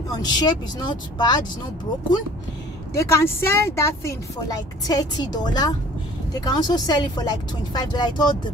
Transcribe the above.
On shape, it's not bad, it's not broken. They can sell that thing for like $30. They can also sell it for like $25. It all.